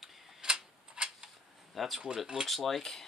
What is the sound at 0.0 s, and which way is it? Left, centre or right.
Tick-tock, centre.